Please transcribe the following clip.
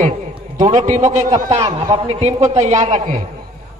दोनों टीमों के कप्तान अब अपनी टीम को तैयार रखें।